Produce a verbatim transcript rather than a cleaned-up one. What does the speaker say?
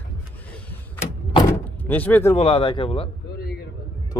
Necha metr bo'ladi aka bular? to'rt yigirma.